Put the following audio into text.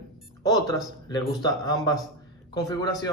Otras les gusta ambas configuraciones.